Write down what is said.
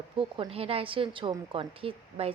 ผู้คนให้ได้ชื่นชมก่อนที่ใบ